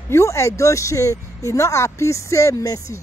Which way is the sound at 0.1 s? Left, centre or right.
Left.